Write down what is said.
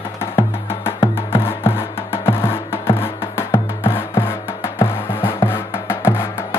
(no speech)